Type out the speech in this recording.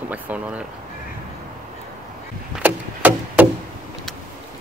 Put my phone on it.